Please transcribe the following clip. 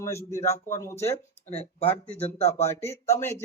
સુધી રાખવાનો છે. અને ભારતીય જનતા પાર્ટી તમે.